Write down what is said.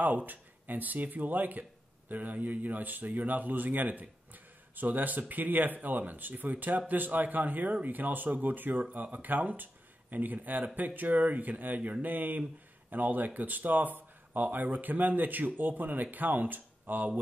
Out and see if you like it. You're not losing anything. So that's the PDFelement. If we tap this icon here, you can also go to your account and you can add a picture, you can add your name and all that good stuff. I recommend that you open an account.